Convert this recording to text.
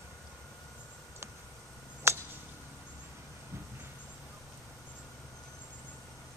(no speech)